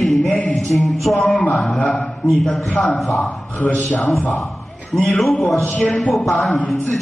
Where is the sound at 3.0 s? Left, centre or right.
Centre.